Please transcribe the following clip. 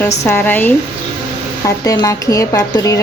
ছাড়াই হাতে মাখিয়ে পাতুরি।